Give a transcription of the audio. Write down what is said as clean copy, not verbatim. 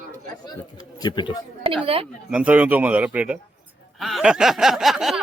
Keep it. ನಿಮ್ಗ? ನನ್ನ ಸವಿ ತೊಗೊಂಬಂದಾರ plate.